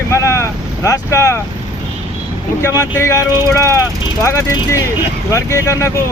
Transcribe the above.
మన రాష్ట్ర ముఖ్యమంత్రి గారు కూడా స్వాగతించి వర్గీకరణకు.